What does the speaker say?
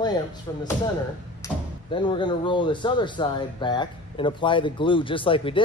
Clamps from the center. Then we're gonna roll this other side back and apply the glue just like we did.